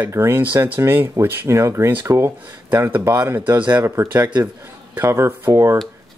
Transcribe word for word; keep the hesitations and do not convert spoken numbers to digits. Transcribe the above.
Green sent to me, which, you know, green's cool. Down at the bottom, it does have a protective cover for